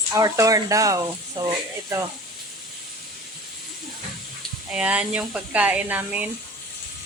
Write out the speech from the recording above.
Our turn daw. So, ito. Ayan yung pagkain namin.